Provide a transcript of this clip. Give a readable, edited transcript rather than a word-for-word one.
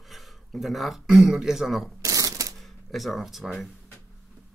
Und danach, und ich esse auch noch zwei.